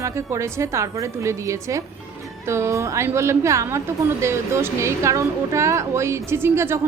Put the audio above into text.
আমাকে করেছে, তারপরে তুলে দিয়েছে। তো আমি বললাম কি আমার তো কোনো দোষ নেই, কারণ ওটা ওই চিচিঙ্গা যখন।